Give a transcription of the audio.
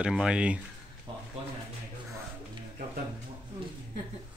Tady mají Họ có nhà này đâu, họ cao tầng họ.